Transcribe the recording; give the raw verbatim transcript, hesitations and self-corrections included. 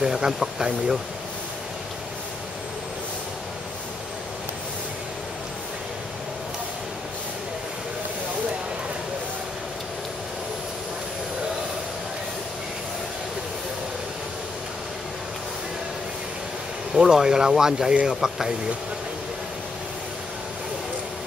有間北帝廟。好耐㗎啦，灣仔嘅個北帝廟。